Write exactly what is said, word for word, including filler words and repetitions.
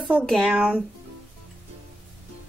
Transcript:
Gown.